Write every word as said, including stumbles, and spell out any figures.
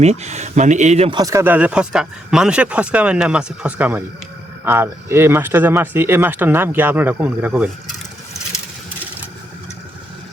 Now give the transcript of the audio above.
মানে এই যে ফসকা দেওয়া যায়, ফসকা মানুষে ফসকা মারি না, মাছে ফসকা মারি। আর এই মাছটা যে মারছি, এই মাছটার নাম কি আপনারা কমন করে কবেন?